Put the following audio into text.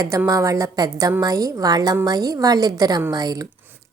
పెద్దమ్మ వాళ్ళ పెద్దమ్మాయి, వాళ్ళ అమ్మాయి, వాళ్ళిద్దరు అమ్మాయిలు.